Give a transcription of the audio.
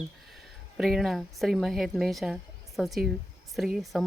પ્રેરણા શ્રી મહેશ મેશા, સચિવ શ્રી.